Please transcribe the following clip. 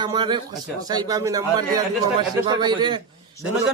আমার চাইবা, আমি নাম্বার দিয়া দিব আমার শিবা ভাইরে। দুজন।